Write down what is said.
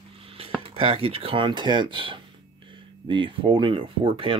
Package contents: the folding 4-panel.